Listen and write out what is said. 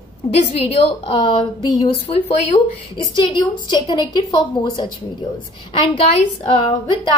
This video be useful for you. Stay tuned, stay connected for more such videos. And guys, with that,